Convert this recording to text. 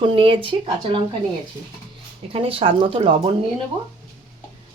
নিয়েছি, কাঁচা লঙ্কা নিয়েছি। এখানে স্বাদ মতো লবণ নিয়ে নেব।